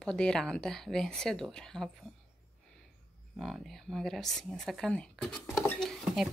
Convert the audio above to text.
Empoderada, vencedora, Avon. Olha, uma gracinha essa caneca. É.